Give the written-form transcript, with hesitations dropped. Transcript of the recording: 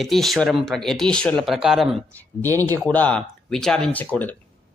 యతీశ్వరుల ప్రకారం దేనికి కూడా విచారించకూడదు.